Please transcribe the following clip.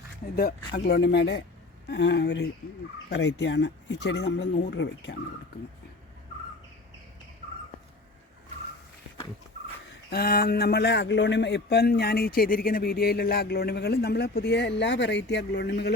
ഇത് അഗ്ലോണിമയുടെ ഒരു വെറൈറ്റിയാണ്. ഈ ചെടി നമ്മൾ 100 രൂപയ്ക്കാണ് കൊടുക്കുന്നത്. നമ്മൾ അഗ്ലോണിമ ഇപ്പം ഞാൻ ഈ ചെയ്തിരിക്കുന്ന വീഡിയോയിലുള്ള അഗ്ലോണിമകൾ നമ്മൾ പുതിയ എല്ലാ വെറൈറ്റി അഗ്ലോണിമകളും.